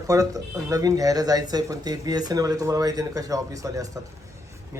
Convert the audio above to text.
परत नवीन घ्यायला जायचं आहे, पण ते BSNL वाले तुम्हाला माहिती आहे ना कसे ऑफिसवाले असतात. मी.